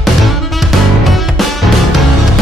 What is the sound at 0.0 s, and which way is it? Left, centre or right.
Music, centre.